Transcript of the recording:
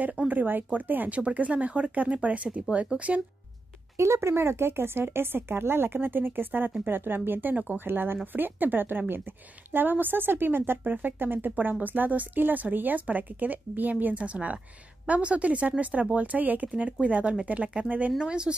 Un ribeye corte ancho porque es la mejor carne para este tipo de cocción. Y lo primero que hay que hacer es secarla. La carne tiene que estar a temperatura ambiente, no congelada, no fría, temperatura ambiente. La vamos a salpimentar perfectamente por ambos lados y las orillas para que quede bien, bien sazonada. Vamos a utilizar nuestra bolsa y hay que tener cuidado al meter la carne de no ensuciar.